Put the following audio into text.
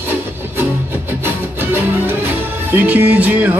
İki cihan.